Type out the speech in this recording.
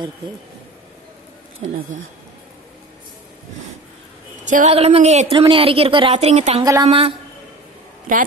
இருக்குது. என்னக்கா செவ்வாய்க்கிழமை இங்கே எத்தனை மணி வரைக்கும் இருக்கும்? ராத்திரி இங்கே தங்கலாமா?